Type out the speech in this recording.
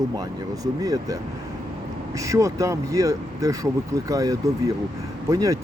Тумані, розумієте? Що там є те, що викликає довіру? Поняття.